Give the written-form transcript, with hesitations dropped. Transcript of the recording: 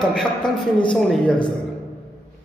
حقا finition اللي هي غزاله.